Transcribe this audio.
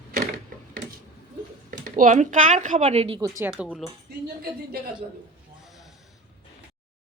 ও, আমি কার খাবার রেডি করছি এতগুলো? তিনজনকে তিনটে কাতলা দেবো।